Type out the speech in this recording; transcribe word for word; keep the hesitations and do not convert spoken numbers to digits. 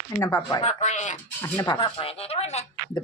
അന്ന പപ്പായ, അന്ന പാപ്പ. ഇത്.